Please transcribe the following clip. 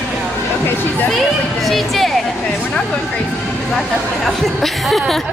Okay, she definitely did. She did. Okay, we're not going crazy because that definitely happened.